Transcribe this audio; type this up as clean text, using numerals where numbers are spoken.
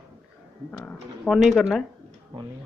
On नहीं करना है।